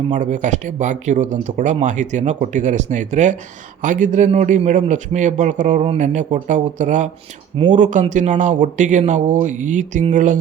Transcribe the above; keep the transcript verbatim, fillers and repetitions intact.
ಮಾಡಬೇಕಷ್ಟೇ ಬಾಕಿ ಇರೋದಂತೂ ಕೂಡ ಮಾಹಿತಿಯನ್ನು ಕೊಟ್ಟಿದ್ದಾರೆ ಸ್ನೇಹಿತರೆ. ಹಾಗಿದ್ದರೆ ನೋಡಿ, ಮೇಡಮ್ ಲಕ್ಷ್ಮೀ ಹೆಬ್ಬಾಳ್ಕರ್ ಅವರು ನಿನ್ನೆ ಕೊಟ್ಟ ಉತ್ತರ, ಮೂರು ಕಂತಿನ ಹಣ ಒಟ್ಟಿಗೆ ನಾವು ಈ ತಿಂಗಳ.